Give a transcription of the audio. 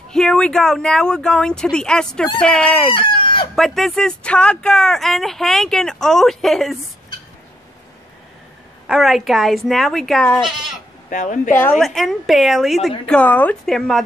Here we go. Now we're going to the Esther pig. But this is Tucker and Hank and Otis. All right, guys. Now we got Belle and Bailey, the goats. Their mother.